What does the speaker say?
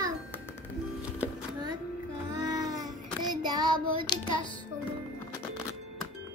Makan. Sudah, baru kasut.